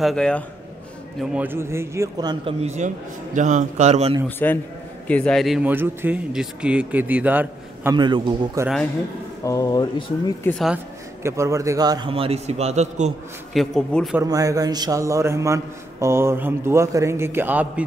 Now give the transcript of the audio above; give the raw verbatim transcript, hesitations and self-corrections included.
गया जो मौजूद है। ये कुरान का म्यूज़ियम जहाँ कारवान हुसैन के ज़ायरीन मौजूद थे, जिसकी के दीदार हमने लोगों को कराए हैं। और इस उम्मीद के साथ कि परवरदिगार हमारी इस इबादत को के कबूल फरमाएगा इंशाअल्लाह रहमान। और हम दुआ करेंगे कि आप भी।